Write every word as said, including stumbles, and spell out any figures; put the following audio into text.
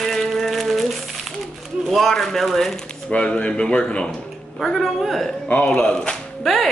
Watermelon. Surprised you ain't been working on it. Working on what? All of it. Babe.